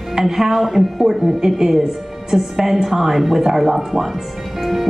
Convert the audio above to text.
And how important it is to spend time with our loved ones.